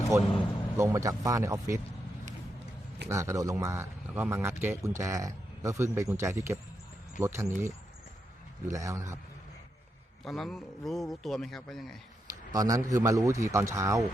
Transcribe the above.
คนลงมาจากฝ้าในออฟฟิศ กระโดดลงมา แล้วก็มางัดเก๊ะกุญแจ ก็ซึ่งเป็นกุญแจที่เก็บ รถคันนี้ อยู่แล้วนะครับ ตอนนั้นรู้ตัวไหมครับว่ายังไง ตอนนั้นคือมารู้ทีตอนเช้า